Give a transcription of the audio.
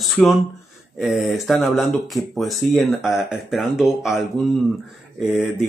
Están hablando que pues siguen esperando algún,